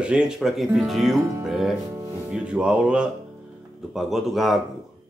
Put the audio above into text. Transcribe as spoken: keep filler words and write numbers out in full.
Gente, para quem pediu, né, um vídeo aula do Pagode do Gago.